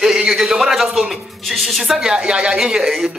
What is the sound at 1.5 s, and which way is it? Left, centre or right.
Speech, centre.